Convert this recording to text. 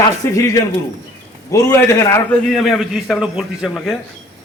Jersey Friesian গরু। গরু এই দেখেন, আর একটা জিনিস আমি জিনিসটা আপনাকে বলতেছি আপনাকে।